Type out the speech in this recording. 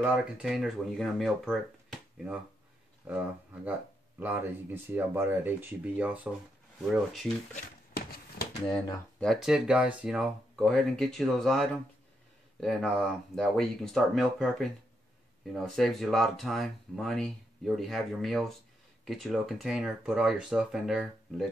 A lot of containers when you're gonna meal prep, you know. I got a lot, as you can see, I bought it at HEB also, real cheap. And then that's it, guys. You know, go ahead and get you those items, and that way you can start meal prepping. You know, it saves you a lot of time, money. You already have your meals. Get your little container, put all your stuff in there, and let